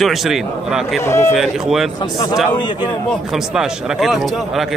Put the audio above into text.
26 راه كيطلبوا فيها الاخوان 6 15 راه كيطلبوا.